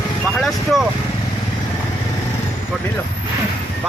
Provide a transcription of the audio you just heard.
ಬಹಳಷ್ಟು ನಿಲ್ಲು.